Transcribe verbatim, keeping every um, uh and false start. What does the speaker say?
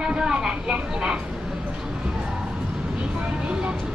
ドアが開きます。